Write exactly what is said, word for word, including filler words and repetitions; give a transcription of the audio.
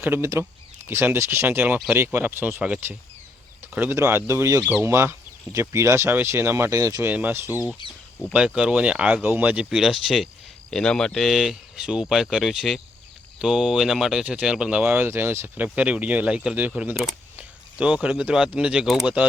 ખેડૂત મિત્રો, કિસાન દેશ કિસાન ચેનલમાં ફરી એકવાર આપ સૌનું સ્વાગત છે. તો ખેડૂત મિત્રો, આજનો વિડીયો ઘઉંમાં જે પીળાશ આવે છે એના માટેનો છે. એમાં શું ઉપાય કરવો અને આ ઘઉંમાં જે પીળાશ છે એના માટે શું ઉપાય કર્યો છે, તો એના માટે છે. ચેનલ પર નવા આવે તો ચેનલ સબસ્ક્રાઈબ કરી વિડીયો લાઈક કરી દેજો ખેડૂત મિત્રો. તો ખેડૂત મિત્રો, આ તમને જે ઘઉં બતાવે.